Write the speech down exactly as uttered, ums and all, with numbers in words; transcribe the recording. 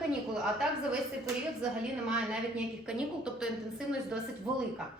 Канікули, а так за весь цей період взагалі немає навіть ніяких канікул, тобто інтенсивність досить велика.